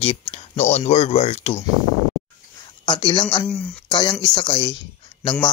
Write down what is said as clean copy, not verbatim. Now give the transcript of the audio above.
Jeep noon World War II. At ilang ang kayang isakay ng mga